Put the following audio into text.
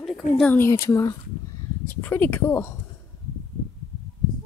I'm gonna come down here tomorrow. It's pretty cool.